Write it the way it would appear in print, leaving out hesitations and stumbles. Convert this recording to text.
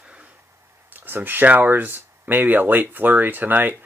Some showers, maybe a late flurry tonight.